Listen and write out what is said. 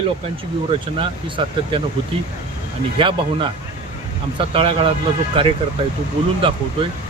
लोकांची व्यूहरचना ही सातत्यानं होती आणि ह्या भावना आमचा तळागाळातला जो कार्यकर्ता आहे तो बोलून दाखवतोय.